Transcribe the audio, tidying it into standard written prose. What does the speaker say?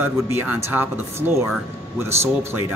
Would be on top of the floor with a sole plate.